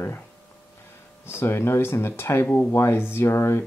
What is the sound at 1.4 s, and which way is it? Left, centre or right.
Speech, left.